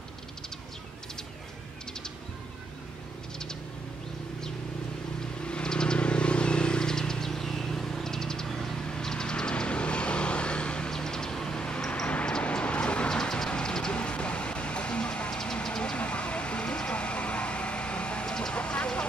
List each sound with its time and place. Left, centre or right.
5.4 s a sound: left
5.9 s vehicle: left
10.9 s a sound: centre
12.3 s vehicle: left
13.1 s ratchet: centre
13.5 s vehicle: centre
13.9 s music: left
15.6 s vehicle: centre
16.0 s vehicle: left